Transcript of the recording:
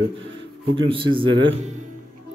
Bugün sizlere